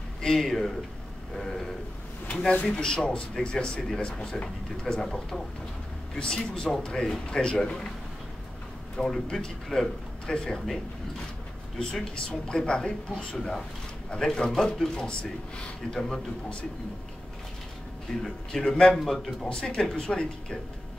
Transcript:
Et vous n'avez de chance d'exercer des responsabilités très importantes que si vous entrez très jeune dans le petit club très fermé de ceux qui sont préparés pour cela, avec un mode de pensée qui est un mode de pensée unique, qui est le même mode de pensée, quelle que soit l'étiquette.